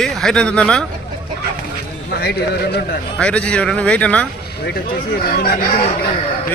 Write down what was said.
Height ఎంత ఉందన్న? Height 22 ఉంటుంది. హైట్ వచ్చేసి 22. వెయిట్ అన్న? వెయిట్ వచ్చేసి 2.5 నుంచి 3 కిలోలు ఉంటుంది.